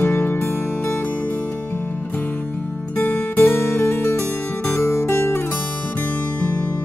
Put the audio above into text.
(no speech)